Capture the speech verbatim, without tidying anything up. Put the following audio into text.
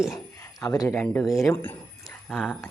അവർ രണ്ടുപേരും.